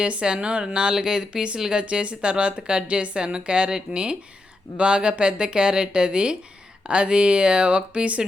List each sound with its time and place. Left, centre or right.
0.0 s speech: right